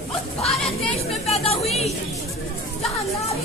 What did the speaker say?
उस भारत देश में पैदा हुई जहाँ नारी।